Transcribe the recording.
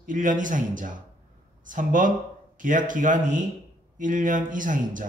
1년 이상인 자. 3번 계약 기간이 1년 이상인 자.